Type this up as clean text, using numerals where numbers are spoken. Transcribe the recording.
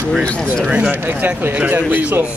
Exactly. So.